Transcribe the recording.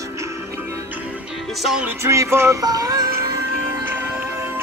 It's only 3, 4, 5.